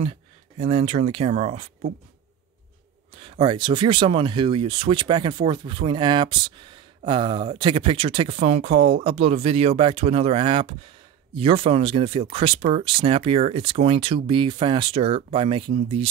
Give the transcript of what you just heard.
And then turn the camera off. Boop. All right, so if you're someone who you switch back and forth between apps, take a picture, take a phone call, upload a video back to another app, your phone is going to feel crisper, snappier. It's going to be faster by making these